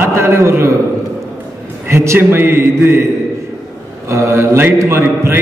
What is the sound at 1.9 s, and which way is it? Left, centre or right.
A man's voice, right.